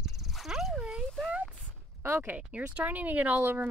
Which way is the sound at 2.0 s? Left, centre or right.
Right.